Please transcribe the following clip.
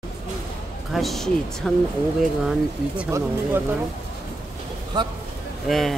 가시 1,500원, 2,500원. 예.